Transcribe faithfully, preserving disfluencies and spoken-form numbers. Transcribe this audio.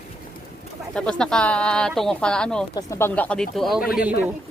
Tapos nakatungo ka na ano, tapos nabangga ka dito. Oh, buliyo.